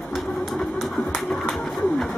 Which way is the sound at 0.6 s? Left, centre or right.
Centre.